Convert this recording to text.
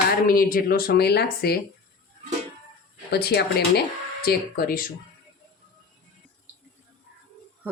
12 minute જેટલો સમય લાગશે, પછી આપણે એમને ચેક કરીશું.